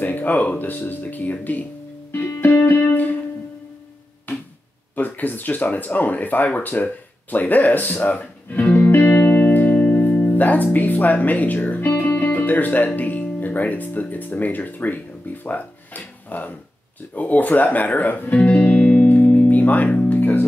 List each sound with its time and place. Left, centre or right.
0.0 s speech: left
2.2 s music: left
4.3 s a sound: left
4.9 s speech: left
8.6 s music: left
10.3 s speech: left
12.2 s guitar: left
13.4 s speech: left
18.6 s music: left
20.2 s music: left